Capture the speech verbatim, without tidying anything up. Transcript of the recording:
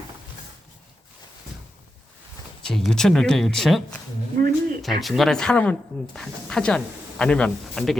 이제 육 층 넣을게요, 육 층. 자, 중간에 타면, 타, 타지 않, 않으면 안 되겠.